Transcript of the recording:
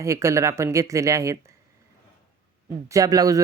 हे कलर आपण घेतलेले आहेत. ज्या ब्लाऊज.